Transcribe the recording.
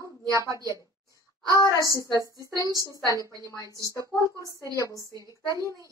Дня Победы. А раз 16-страничный, сами понимаете, что конкурсы, ребусы и викторины.